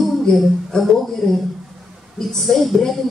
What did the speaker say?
יונגער, אַ מאָגערער, מיט צוויי ברענענדיקע.